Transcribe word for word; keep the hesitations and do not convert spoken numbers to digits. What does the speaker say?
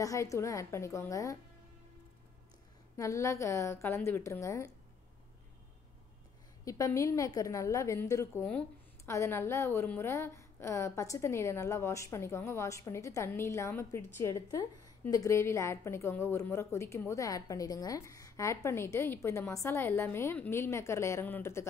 மிளகாய்த்தூளும் add பண்ணிக்கோங்க. நல்லா கலந்து விட்டுருங்க. இப்போ மீல் மேக்கர் நல்லா வெந்திருக்கும். அதை நல்லா ஒரு முறை பச்சை தண்ணியில் நல்லா வாஷ் பண்ணிக்கோங்க. வாஷ் பண்ணிவிட்டு தண்ணி இல்லாமல் பிடிச்சி எடுத்து இந்த கிரேவியில் ஆட் பண்ணிக்கோங்க. ஒரு முறை கொதிக்கும் போது ஆட் பண்ணிவிடுங்க. ஆட் பண்ணிவிட்டு இப்போ இந்த மசாலா எல்லாமே மீல் மேக்கரில் இறங்கணுன்றதுக்காக.